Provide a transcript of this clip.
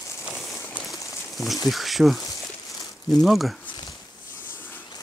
Потому что их еще немного.